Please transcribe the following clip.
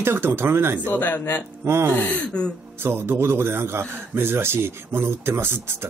みたくても頼めないんだよ。そうだよね。うん。そう、どこどこでなんか珍しいもの売ってますっつった。